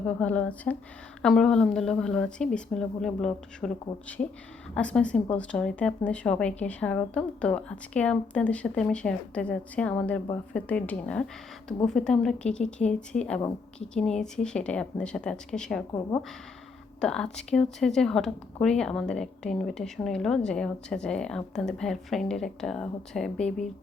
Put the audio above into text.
ভালো আছেন। আমরাও আলহামদুলিল্লাহ ভালো আছি। বিসমিল্লাহ বলে ব্লগটা শুরু করছি। আসমা সিম্পল স্টোরিতে আপনাদের সবাইকে স্বাগতম। তো আজকে আপনাদের সাথে আমি শেয়ার করতে যাচ্ছি আমাদের বুফেতে ডিনার। তো বুফেতে আমরা কী কী খেয়েছি এবং কী কী নিয়েছি সেটাই আপনাদের সাথে আজকে শেয়ার করব। তো আজকে হচ্ছে যে হঠাৎ করেই আমাদের একটা ইনভিটেশন এলো যে হচ্ছে যে আপনাদের ভাইয়ের ফ্রেন্ডের একটা হচ্ছে বেবির।